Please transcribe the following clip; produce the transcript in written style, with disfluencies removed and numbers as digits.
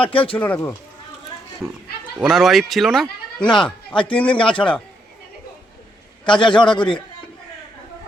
আর কেউ ছিল না গো। ওনার ওয়াইফ ছিল না? না, আজ 3 দিন গা ছাড়া কাজা ঝগড়া করি।